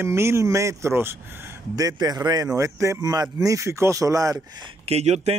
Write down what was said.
1000 metros de terreno, este magnífico solar que yo tengo.